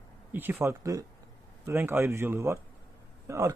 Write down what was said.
İki farklı renk ayrıcalığı var.